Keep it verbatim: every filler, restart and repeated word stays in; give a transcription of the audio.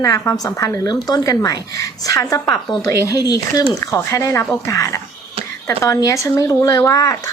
นาความสัมพันธ์หรือเริ่มต้นกันใหม่ ฉันจะปรับปรุงตัวเองให้ดีขึ้น ขอแค่ได้รับโอกาสอะ แต่ตอนนี้ฉันไม่รู้เลยว่า